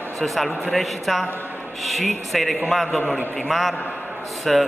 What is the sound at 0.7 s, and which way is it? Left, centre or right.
A man's voice, centre.